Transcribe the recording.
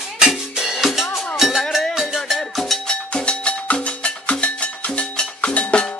No la agarre, ahí se va a caer.